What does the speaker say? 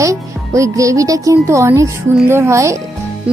ওই গ্রেভিটা কিন্তু অনেক সুন্দর হয়।